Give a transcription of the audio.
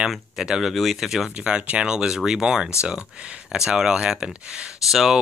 The WWE 5155 channel was reborn, so that's how it all happened. So